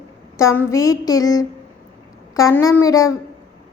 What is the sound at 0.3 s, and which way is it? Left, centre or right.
A woman's voice, centre.